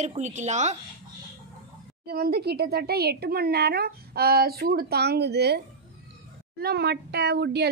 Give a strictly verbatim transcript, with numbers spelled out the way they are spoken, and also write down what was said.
குளிக்கலாம். இது வந்து கிட்டத்தட்ட எட்டு மணி நேரம் சூடு தாங்குது. ஃபுல்லாக மட்டை உட்டி.